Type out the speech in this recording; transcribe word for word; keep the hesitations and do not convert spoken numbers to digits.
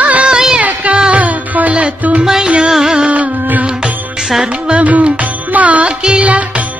కొలతుమయా సర్వము మాకిల.